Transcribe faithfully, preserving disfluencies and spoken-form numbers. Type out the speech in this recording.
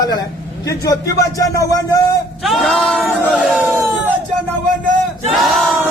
आलेला आहे की ज्योतिबाच्या नावानं, ज्योतिबाच्या नावानं.